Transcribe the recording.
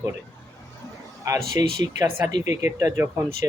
করে। আর সেই শিক্ষার সার্টিফিকেটটা যখন সে